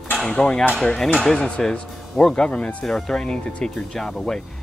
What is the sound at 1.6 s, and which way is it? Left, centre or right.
Speech, centre.